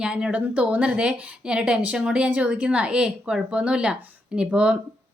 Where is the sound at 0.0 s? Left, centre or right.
Centre.